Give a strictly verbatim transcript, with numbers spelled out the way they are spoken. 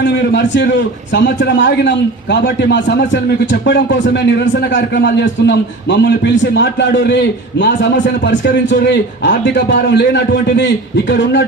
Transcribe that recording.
మీరు మర్చిర్రు. సంవత్సరం ఆగినాం కాబట్టి మా సమస్యను మీకు చెప్పడం కోసమే నిరసన కార్యక్రమాలు చేస్తున్నాం. మమ్మల్ని పిలిచి మాట్లాడుర్రి, మా సమస్యను పరిష్కరించుర్రి. ఆర్థిక భారం లేనటువంటిది ఇక్కడ ఉన్న.